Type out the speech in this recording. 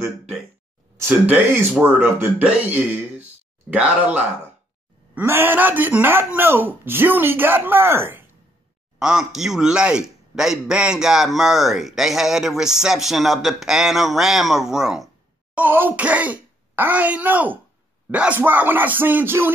The day. Today's word of the day is got a lotta. Man, I did not know Junie got married. Unc, you late. They been got married. They had the reception of the Panorama Room. Oh, okay. I ain't know. That's why when I seen Junie